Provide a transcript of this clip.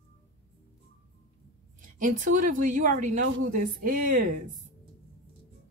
Intuitively, you already know who this is.